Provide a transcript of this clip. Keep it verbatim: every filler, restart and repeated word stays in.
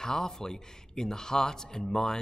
Powerfully in the hearts and minds.